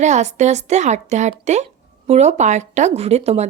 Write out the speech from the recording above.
আস্তে আস্তে হাঁটতে হাঁটতে পুরো পার্কটা ঘুরে তোমাদের।